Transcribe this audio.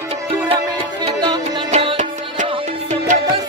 توره مې ایښې ده لنډه سره. زبردست.